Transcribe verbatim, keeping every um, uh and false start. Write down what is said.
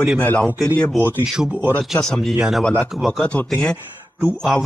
वाली महिलाओं के लिए बहुत ही शुभ और अच्छा समझे जाने वाला वक्त होते हैं। Two hour.